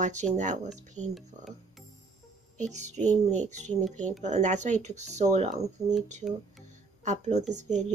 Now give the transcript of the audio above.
Watching that was painful. Extremely, extremely painful. And that's why it took so long for me to upload this video.